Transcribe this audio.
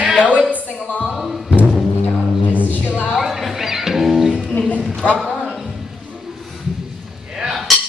You know it, sing along. If you don't, just chill out and rock on. Yeah.